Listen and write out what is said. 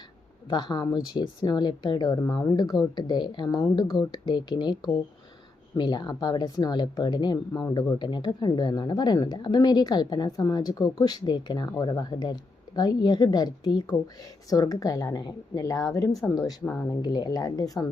वहाँ मुझे snow leopard और माउंट गोट देखने को मिला. അപ്പോൾ അവിടെ സ്നോ ലെപ്പേർഡിനെയും മൗണ്ട് ഗോട്ടിനെയൊക്കെ കണ്ടു എന്നാണ് പറയുന്നത്. അപ്പോൾ മേരി കൽപ്പന समाज को खुश देखना और यह धरती को स्वर्ग कहलाना है. എല്ലാവരും സന്തോഷമാണെങ്കിൽ, എല്ലാവരുടെയും.